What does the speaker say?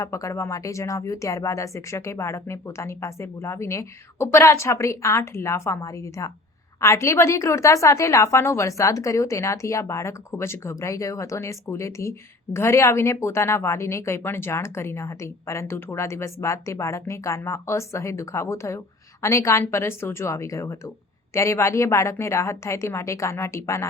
પકડવા માટે જણાવ્યું. ત્યારબાદ આ શિક્ષકે બાળકને પોતાની પાસે બોલાવીને ઉપરા છાપરી 8 લાફા મારી દીધા. આટલી બધી ક્રૂરતા સાથે લાફાનો વરસાદ કર્યો તેનાથી આ બાળક ખૂબ જ ગભરાઈ ગયો હતો અને સ્કૂલેથી ઘરે આવીને પોતાના વાલીને કંઈ પણ જાણ કરી ન હતી. પરંતુ થોડા દિવસ બાદ તે બાળકને કાનમાં અસહ્ય દુખાવો થયો અને કાન પર જ સોજો આવી ગયો હતો. ત્યારે વાલીએ બાળકને રાહત થાય તે માટે કાનમાં ટીપા.